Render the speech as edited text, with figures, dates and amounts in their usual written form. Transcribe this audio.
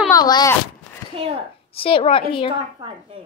My lap. Caleb. Sit right here.